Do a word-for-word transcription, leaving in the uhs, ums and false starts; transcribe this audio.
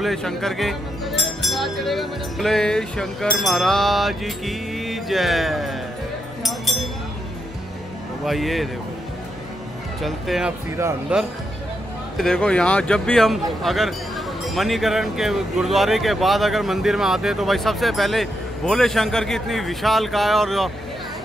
भोले शंकर के, भोले शंकर महाराज की जय। तो भाई ये देखो, चलते हैं अब सीधा अंदर। देखो यहाँ जब भी हम अगर मणिकरण के गुरुद्वारे के बाद अगर मंदिर में आते हैं तो भाई सबसे पहले भोले शंकर की इतनी विशाल काय और।